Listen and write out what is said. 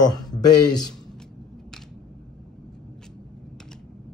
Base.